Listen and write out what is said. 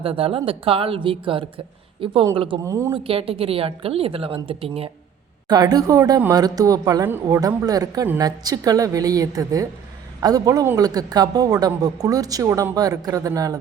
அந்த கால் வீக்காக இருக்குது. இப்போ உங்களுக்கு 3 கேட்டகரி ஆட்கள் இதில் வந்துட்டீங்க. கடுகோட மருத்துவ பலன் உடம்புல இருக்க நச்சுக்களை வெளியேற்றுது. அதுபோல் உங்களுக்கு கப உடம்பு, குளிர்ச்சி உடம்பாக இருக்கிறதுனால.